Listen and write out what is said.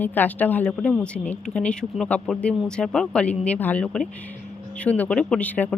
কাজটা ভালো করে মুছে নিই। একটুখানি শুকনো কাপড় দিয়ে মুছার পর কলিং দিয়ে ভালো করে সুন্দর করে পরিষ্কার করে।